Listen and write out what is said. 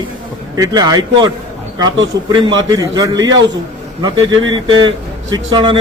એટલે હાઈકોર્ટ કાં તો સુપ્રીમમાંથી રિઝલ્ટ લઈ આવશું, ન તે જેવી રીતે શિક્ષણ અને